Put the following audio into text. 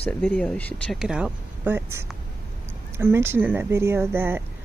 That video, you should check it out. But I mentioned in that video that